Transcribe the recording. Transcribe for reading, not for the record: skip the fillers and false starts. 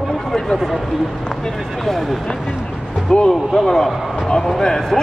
持つべきだとかって言ってる人じゃないですか。そうだからそう。